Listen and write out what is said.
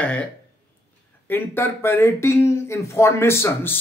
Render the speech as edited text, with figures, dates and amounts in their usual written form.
है इंटरपरेटिंग इंफॉर्मेशंस।